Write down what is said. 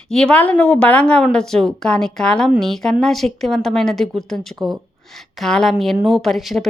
ఇవాళ నువ్వు బలంగా ఉండొచ్చు, కానీ కాలం నీకన్నా శక్తివంతమైనది గుర్తుంచుకో. కాలం ఎన్నో పరీక్షలు.